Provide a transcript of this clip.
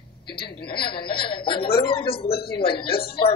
I'm literally just looking like this far.